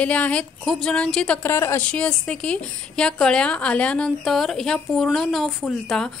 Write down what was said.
आहेत. खूप जणांची तक्रार अशी असते की ह्या कळ्या आल्यानंतर ह्या पूर्ण न फुलता.